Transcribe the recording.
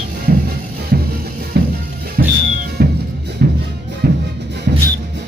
(no speech)